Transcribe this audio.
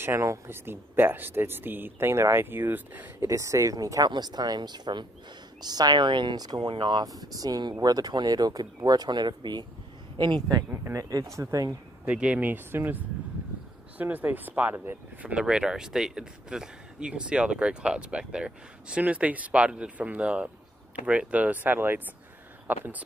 Channel is the best. It's the thing that I've used. It has saved me countless times from sirens going off, seeing where a tornado could be, anything. And it's the thing they gave me as soon as they spotted it from the radars. You can see all the gray clouds back there. As soon as they spotted it from the satellites up in